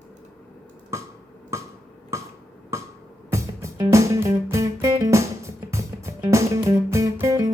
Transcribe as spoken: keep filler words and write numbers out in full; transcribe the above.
(no speech)